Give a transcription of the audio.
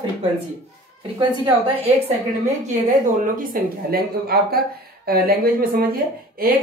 Frequency. Frequency क्या होता है? एक सेकंड में किए गए दोलनों की संख्या। आपका लैंग्वेज में समझिए, एक